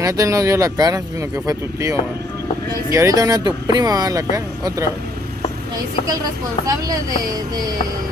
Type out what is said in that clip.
Imagínate, no dio la cara, sino que fue tu tío, ¿va? Y ahorita una tu prima va a dar la cara, otra vez. Ahí sí que el responsable de